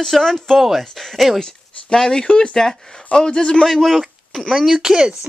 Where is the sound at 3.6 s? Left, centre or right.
Centre.